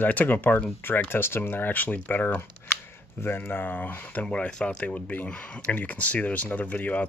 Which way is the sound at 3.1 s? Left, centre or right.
Left.